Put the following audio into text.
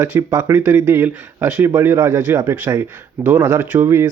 पाकळी तरी देईल अशी बळीराजाची अपेक्षा आहे. 2024.